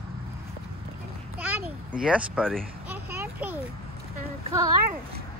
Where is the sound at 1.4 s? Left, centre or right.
Centre.